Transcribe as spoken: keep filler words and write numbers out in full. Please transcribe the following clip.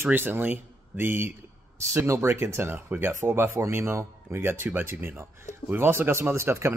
Recently, the signal break antenna. We've got four by four MIMO, and we've got two by two MIMO. We've also got some other stuff coming.